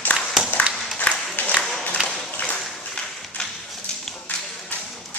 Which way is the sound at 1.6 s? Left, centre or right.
Centre.